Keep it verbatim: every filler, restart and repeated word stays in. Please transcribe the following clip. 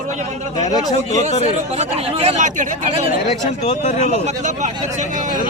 Direction ತೋತಾರೆ, direction ತೋತಾರೆ.